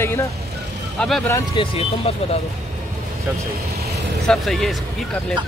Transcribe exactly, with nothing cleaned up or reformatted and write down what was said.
ना। अबे ब्रांच कैसी है तुम बस बता दो। सब सही, सब सही है, ये कर ले।